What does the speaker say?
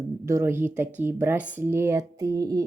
Дорогі такі браслети.